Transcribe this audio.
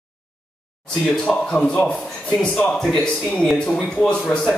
So your top comes off, things start to get steamy until we pause for a second.